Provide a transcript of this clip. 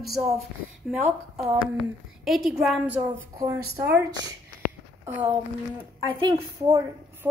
Of milk, 80 grams of cornstarch, I think four.